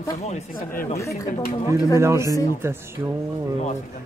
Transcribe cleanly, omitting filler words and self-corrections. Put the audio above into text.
Très très bon moment. Puis le mélange de l'imitation,